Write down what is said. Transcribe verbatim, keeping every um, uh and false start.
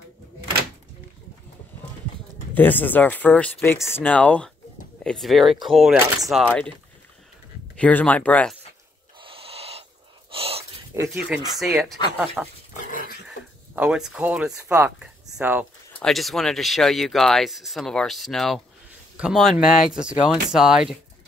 This is our first big snow. It's very cold outside. Here's my breath. If you can see it. Oh, it's cold as fuck. So I just wanted to show you guys some of our snow. Come on, Mags, let's go inside.